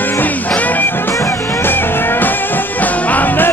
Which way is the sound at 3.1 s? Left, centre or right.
Left.